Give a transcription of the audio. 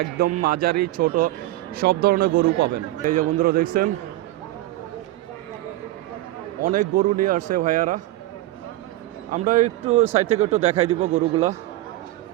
একদম মাঝারি, ছোট, সব ধরনের গরু পাবেন। এই যে বন্ধুরা দেখছেন, অনেক গরু নিয়ে আসছে ভাইয়ারা। আমরা একটু সাইড থেকে একটু দেখাই দিব গরুগুলা।